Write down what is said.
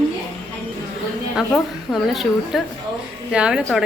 അപ്പോൾ നമ്മൾ ഷൂട്ട് രാവിലെ തുടങ്ങി.